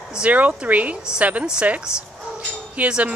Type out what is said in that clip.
0376. He is a